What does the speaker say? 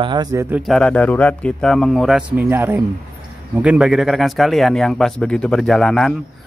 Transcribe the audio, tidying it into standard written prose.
Bahas yaitu cara darurat kita menguras minyak rem. Mungkin bagi rekan-rekan sekalian yang pas begitu perjalanan